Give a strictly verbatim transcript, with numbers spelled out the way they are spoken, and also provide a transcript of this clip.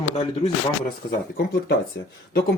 Далі, друзі, вам розказати. Комплектація. До